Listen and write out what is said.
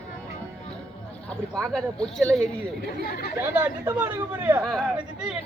அப்படி பார்க்காத, பொச்செல்லாம் எரியுது. ஏண்டா சித்தப்பானு கூப்பிடுறியா? உங்க சித்தி.